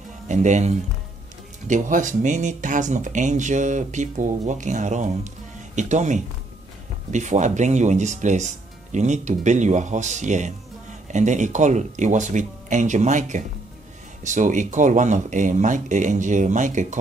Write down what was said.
And then there was many thousands of angel people walking around. He told me, before I bring you in this place, you need to build your house here. And then he called, it was with Angel Michael. So he called one of Angel Michael.